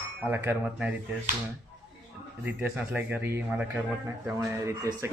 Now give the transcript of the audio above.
मला करमत नाही रितेश. रितेश नसला घरी मला करमत नाही, त्यामुळे रितेशचं.